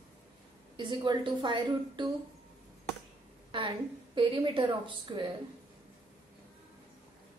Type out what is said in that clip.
Is equal to 5 root 2 and perimeter of square.